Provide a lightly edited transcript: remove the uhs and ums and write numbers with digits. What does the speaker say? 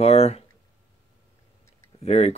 Car. Very